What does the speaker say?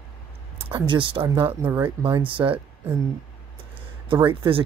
I'm not in the right mindset and the right physical.